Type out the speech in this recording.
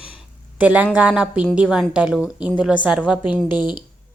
తెలంగాణ పిండి వంటలు, ఇందులో సర్వపిండి.